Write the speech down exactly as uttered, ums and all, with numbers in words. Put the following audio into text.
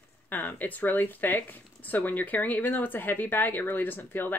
Um, it's really thick, so when you're carrying it, even though it's a heavy bag, it really doesn't feel that